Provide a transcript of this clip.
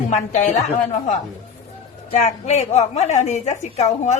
มั่นใจละแม่นบ่พ่อ จากเลขออกมาแล้วนี่จักสิเกาหัว